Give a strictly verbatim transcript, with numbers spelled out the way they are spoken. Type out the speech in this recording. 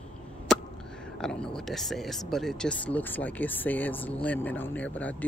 I don't know what that says, but it just looks like it says lemon on there, but I do.